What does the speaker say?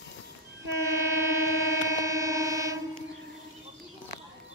(no speech)